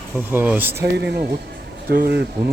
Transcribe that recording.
어허, 스타일 있는 옷들 보는.